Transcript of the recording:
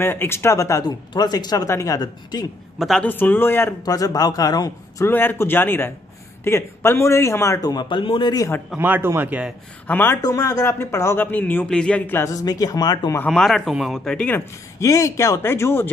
मैं एक्स्ट्रा बता दूं, थोड़ा सा एक्स्ट्रा बताने की आदत, ठीक, बता दूं, सुन लो यार, थोड़ा सा भाव खा रहा हूँ, सुन लो यार, कुछ जा नहीं रहा है, ठीक है। Pulmonary hamartoma, pulmonary hamartoma क्या है? हमारटोमा अगर आपने पढ़ा होगा अपनी नियोप्लेजिया की क्लासेस में कि हमारटोमा हमारा टोमा होता है, ठीक है ना। ये क्या होता है, जो